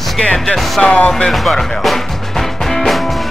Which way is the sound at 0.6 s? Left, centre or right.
Centre.